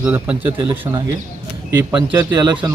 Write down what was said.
ಪಂಚಾಯತಿ election ಆಗಿ ಈ ಪಂಚಾಯತಿ election.